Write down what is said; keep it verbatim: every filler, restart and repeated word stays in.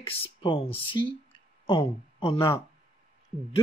Expansion. On a deux.